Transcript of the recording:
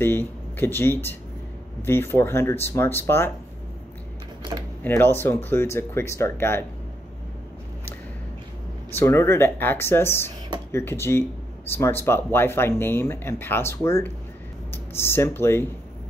The Khajiit V400 SmartSpot, and it also includes a quick start guide. So in order to access your Khajiit SmartSpot Wi-Fi name and password, simply